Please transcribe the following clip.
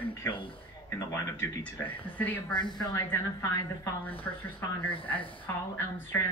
Killed in the line of duty today. The city of Burnsville identified the fallen first responders as Paul Elmstrand